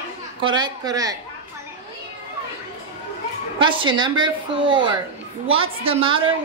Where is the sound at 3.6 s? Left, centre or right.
Centre.